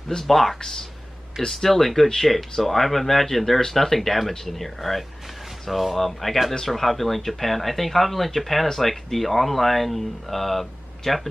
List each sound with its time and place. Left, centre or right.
0.3 s speech: centre